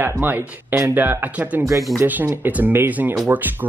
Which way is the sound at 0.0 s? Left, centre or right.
Right.